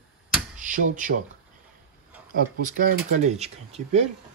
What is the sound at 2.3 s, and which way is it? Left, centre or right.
Speech, right.